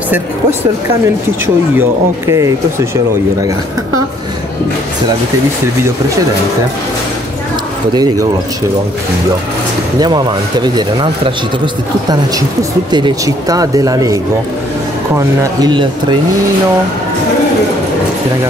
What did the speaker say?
Questo è il camion che ho io, ok, questo ce l'ho io, raga. Se l'avete visto il video precedente potete vedere che lo ce l'ho anch'io. Andiamo avanti a vedere un'altra città. Questa è tutta la città, queste tutte le città della Lego con il trenino. Raga,